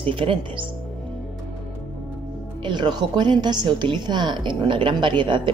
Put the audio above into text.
Diferentes. El rojo 40 se utiliza en una gran variedad de